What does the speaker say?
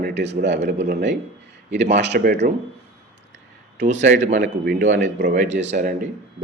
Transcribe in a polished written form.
Amenities కూడా available ఉన్నాయి. ఇది master bedroom. Two side మనకు విండో అనేది ప్రొవైడ్ చేశారండి.